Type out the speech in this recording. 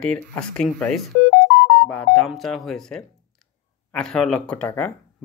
এটির asking price বা দাম চাওয়া হয়েছে 18 লক্ষ টাকা।